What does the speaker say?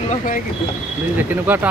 দেখিছে কেনেকুৱা এটা।